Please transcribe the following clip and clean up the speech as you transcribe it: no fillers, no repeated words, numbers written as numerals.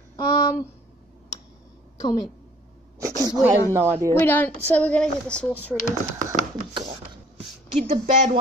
Comment. I have no idea. We don't. So we're gonna get the sauce ready. Oh, God. Get the bad one.